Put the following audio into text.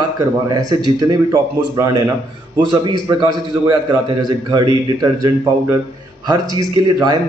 याद करवा रहा है। ऐसे जितने भी top most brand है ना, वो सभी इस प्रकार से चीज़ों को याद कराते हैं, जैसे घड़ी, डिटर्जेंट पाउडर, हर चीज़ के लिए राइम।